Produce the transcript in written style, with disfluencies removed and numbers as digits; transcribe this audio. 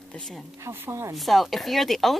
this in. How fun. So if you're the owner